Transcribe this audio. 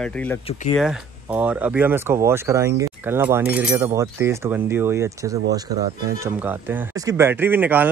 Battery लग चुकी है और अभी हम इसको वॉश कराएंगे। कल ना पानी गिर गया था बहुत तेज़ तो गंदी हो गई, अच्छे से वॉश कराते हैं, चमकाते हैं। इसकी बैटरी भी निकालना।